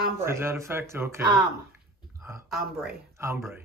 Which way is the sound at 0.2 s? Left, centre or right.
Centre.